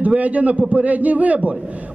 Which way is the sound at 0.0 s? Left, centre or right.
Right.